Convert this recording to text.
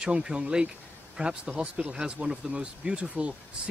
Cheongpyeong Lake, perhaps the hospital has one of the most beautiful